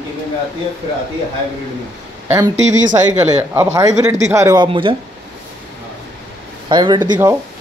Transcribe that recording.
में आती है, फिर आती है हाइब्रिड में। MTB cycle है। अब हाइब्रिड दिखा रहे हो आप मुझे, हाइब्रिड दिखाओ।